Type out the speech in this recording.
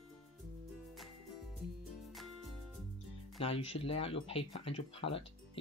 Now you should lay out your paper and your palette.